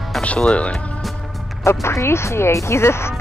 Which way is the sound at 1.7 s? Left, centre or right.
Left.